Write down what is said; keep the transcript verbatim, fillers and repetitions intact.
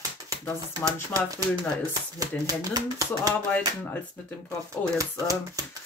Dass es manchmal füllender ist, mit den Händen zu arbeiten, als mit dem Kopf. Oh, jetzt ähm,